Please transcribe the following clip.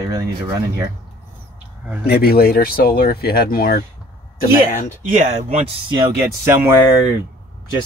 I really need to run in here. Maybe later solar if you had more demand. Yeah, once, you know, get somewhere.